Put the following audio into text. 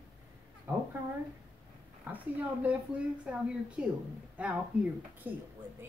Okay. I see y'all Netflix out here killing it. Out here killing it.